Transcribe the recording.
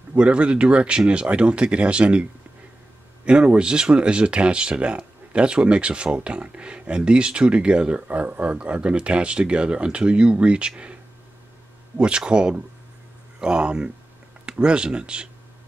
Whatever the direction is, I don't think it has any... In other words, this one is attached to that. That's what makes a photon. And these two together are going to attach together until you reach what's called resonance.